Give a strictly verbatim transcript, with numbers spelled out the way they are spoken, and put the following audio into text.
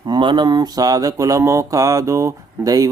మనం సాధకులమో కాదో దైవ.